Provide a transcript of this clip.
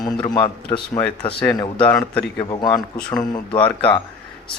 સમુદ્રમાં દ્રશ્યમય થશે અને ઉદાહરણ તરીકે ભગવાન કૃષ્ણનું દ્વારકા.